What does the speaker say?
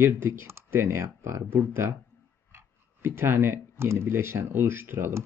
Girdik. Deney var burada. Bir tane yeni bileşen oluşturalım.